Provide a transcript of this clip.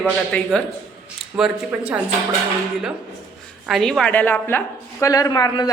बघा ताई घर वरती पण छान चोपडं करून दिलं आणि वाड्याला आपला कलर मारणं.